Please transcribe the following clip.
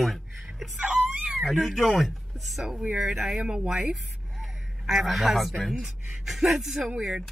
It's so weird. How you doing? It's so weird. I am a wife. I have a husband. That's so weird.